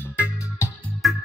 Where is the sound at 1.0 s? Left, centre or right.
Centre.